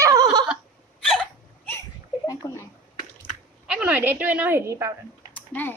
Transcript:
একো নাই। একো নহয় দে, এইটো এনেও হেৰি পাউদাৰ। নাই।